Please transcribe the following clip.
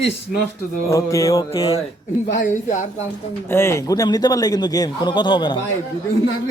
ইস, নষ্ট তো। ওকে ওকে। ভাই, হইছে, আর চান্স। এই গুটি আমি নিতে পারলে কিন্তু গেম, কোনো কথা হবে না। ভাই, ভিডিও না।